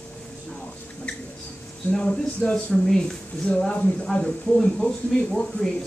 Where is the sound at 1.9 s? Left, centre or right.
Left.